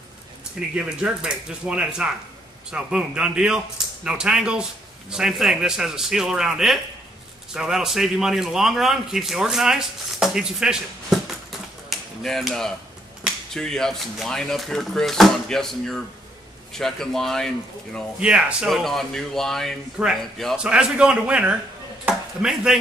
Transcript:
Any given jerkbait, just one at a time. So boom, done deal. No tangles. Same thing, this has a seal around it. So that'll save you money in the long run, keeps you organized, keeps you fishing. And then, too, you have some line up here, Chris, so I'm guessing you're checking line, you know, yeah, so putting on new line. Correct. Yep. So as we go into winter, the main thing